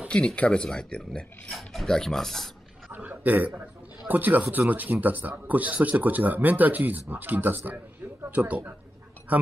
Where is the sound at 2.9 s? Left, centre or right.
Right.